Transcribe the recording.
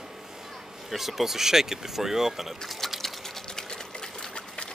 You're supposed to shake it before you open it.